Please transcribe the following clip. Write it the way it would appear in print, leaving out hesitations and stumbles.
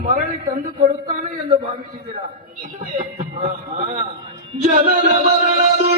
ಮರಳಿ ತಂದು ಕೊಡುತ್ತಾನೆ ಎಂದು ಭಾವಿಸಿದಿರಾ? ಜನನ ಮರಣದು.